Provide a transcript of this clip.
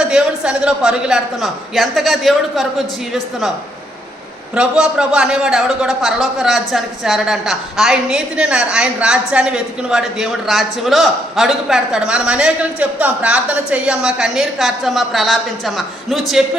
దేవుడి సన్నిధిలో పరుగులాడుతున్నావు? ఎంతగా దేవుడి కొరకు జీవిస్తున్నావు? ప్రభువా ప్రభు అనేవాడు ఎవడు కూడా పరలోక రాజ్యానికి చేరడంట. ఆయన నీతిని, ఆయన రాజ్యాన్ని వెతికిన వాడు దేవుడి రాజ్యంలో అడుగు పెడతాడు. మనం అనేకులకు చెప్తాం, ప్రార్థన చెయ్యమ్మా, కన్నీరు కార్చమ్మా, ప్రలాపించమ్మా. నువ్వు చెప్పిన